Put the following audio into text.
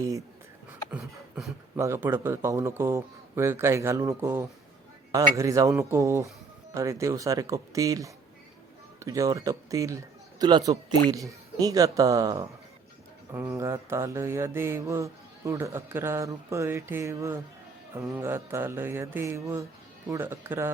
मागं पुढं पाहू नको, वेळ काही घालू नको, बाळा घरी जाऊ नको. अरे देव सारे कोपतील, तुझ्यावर टपतील, तुला चोपतील. निघ आता. अंगात आलं या देव, पुढं 11 रुपये ठेव. अंगात आलं या देव, पुढं 11.